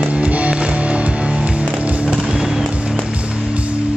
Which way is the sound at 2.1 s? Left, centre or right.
Centre.